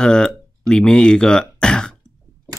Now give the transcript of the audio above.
里面有一个。